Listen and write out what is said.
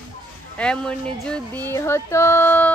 এমন যদি হতো।